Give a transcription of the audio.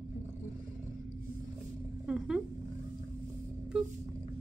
Mm-hmm. Boop.